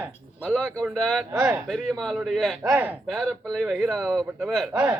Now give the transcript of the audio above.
Malla counter பெரியமாளுடைய பேரப்பிள்ளை வகிராகப்பட்டவர்.